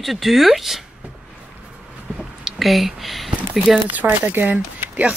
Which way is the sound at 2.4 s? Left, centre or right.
Centre.